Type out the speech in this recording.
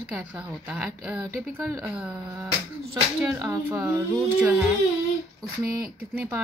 कैसा होता है? Typical structure of root जो है उसमें कितने पार्ट?